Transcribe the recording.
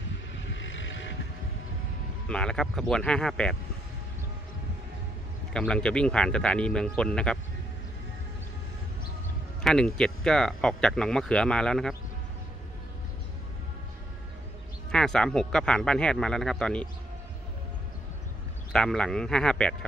มาแล้วครับขบวน 558 กำลังจะวิ่งผ่านสถานีเมืองพลนะครับ 517 ก็ออกจากหนองมะเขือมาแล้วนะครับ 536 ก็ผ่านบ้านแฮดมาแล้วนะครับตอนนี้ ตามหลัง 558 ครับ